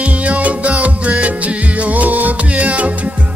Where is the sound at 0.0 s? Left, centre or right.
Right.